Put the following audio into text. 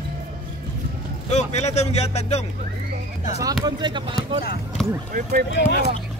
Dong, pila tayo gihatag dong? Kapakon say, kapakon.